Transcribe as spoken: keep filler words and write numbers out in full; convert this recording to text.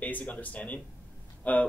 Basic understanding. Uh,